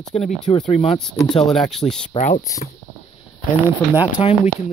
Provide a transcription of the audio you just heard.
It's going to be 2 or 3 months until it actually sprouts. And then from that time, we can